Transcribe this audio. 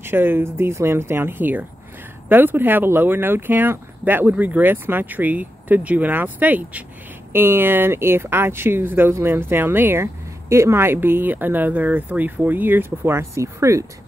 Chose these limbs down here. Those would have a lower node count. That would regress my tree to juvenile stage. And if I choose those limbs down there, it might be another 3-4 years before I see fruit.